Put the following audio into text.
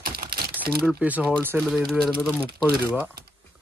Single piece wholesale ഇത് വരുന്നത് 30 രൂപ.